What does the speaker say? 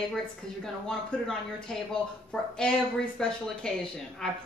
Favorites because you're going to want to put it on your table for every special occasion. I